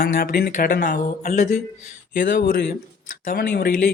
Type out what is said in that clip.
அப்படின்னு கடனாகவோ அல்லது ஏதோ ஒரு தவணை முறையிலே.